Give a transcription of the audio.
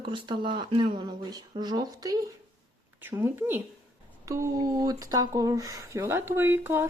Використала неоновий жовтий. Чому б ні? Тут також фіолетовий клас.